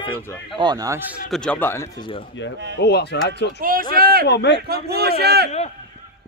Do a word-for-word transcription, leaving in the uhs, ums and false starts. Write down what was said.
Oh, nice. Good job that, innit, physio? Yeah. Oh, that's all right. Touch. Come on, mate. Composure!